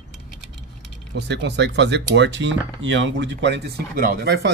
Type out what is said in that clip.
Você consegue fazer corte em ângulo de 45 graus. Vai fazer.